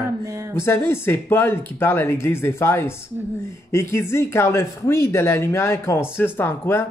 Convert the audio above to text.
Amen. Vous savez, c'est Paul qui parle à l'église d'Éphèse et qui dit, car le fruit de la lumière consiste en quoi?